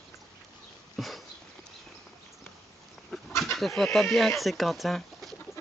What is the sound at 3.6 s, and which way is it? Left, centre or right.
Speech, centre.